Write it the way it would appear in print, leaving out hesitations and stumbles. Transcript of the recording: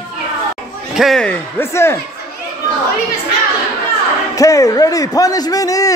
Okay, listen. Okay, ready? Punishment is.